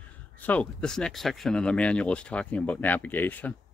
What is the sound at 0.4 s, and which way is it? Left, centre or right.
Speech, centre.